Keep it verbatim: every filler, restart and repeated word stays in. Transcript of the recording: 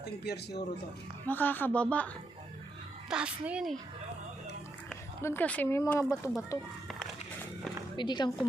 Ating pier siguro to. Makakababa. Taas na yan eh. Doon kasi may mga bato-bato. Pwede kang.